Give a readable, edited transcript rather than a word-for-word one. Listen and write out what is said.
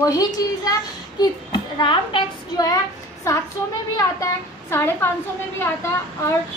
वही चीज़ है कि रामटेक्स जो है 700 में भी आता है, 550 में भी आता है और